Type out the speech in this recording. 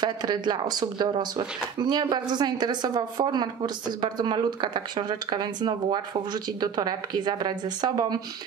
Swetry dla osób dorosłych. Mnie bardzo zainteresował format, po prostu jest bardzo malutka ta książeczka, więc znowu łatwo wrzucić do torebki, zabrać ze sobą.